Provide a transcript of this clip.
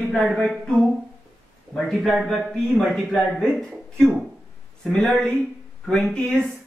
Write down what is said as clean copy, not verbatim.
Multiplied by 2 multiplied by P multiplied with Q. Similarly, 20 is